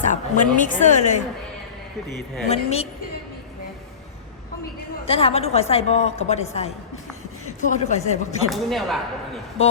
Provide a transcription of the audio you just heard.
ศัพท์เหมือนมิกเซอร์เลย คือดีแท้ เหมือน mix แต่ถามว่าดูข่อยใส่บอก็บ่ได้ใส่ เพราะว่าดูข่อยใส่บ่เป็น เอาแนวหลักบ่นี่ บ